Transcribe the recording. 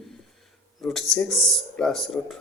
Root 6 plus root.